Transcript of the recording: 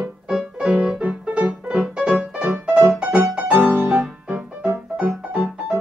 (no speech)